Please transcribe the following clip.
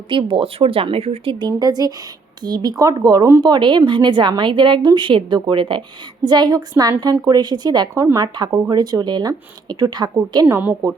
প্রতি বছর জামাই ষষ্ঠীর দিনটা যে কী বিকট গরম পড়ে, মানে জামাইদের একদম সেদ্ধ করে দেয়। যাই হোক, স্নান টান করে এসেছি। দেখো মা ঠাকুর ঘরে চলে এলাম একটু ঠাকুরকে নমো করতে।